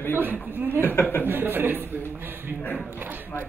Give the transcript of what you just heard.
そうです。胸。